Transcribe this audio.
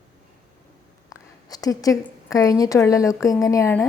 Stitch കഴിഞ്ഞിട്ടുള്ള look ഇങ്ങനെയാണ്.